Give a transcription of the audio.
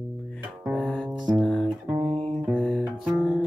That's not me, that's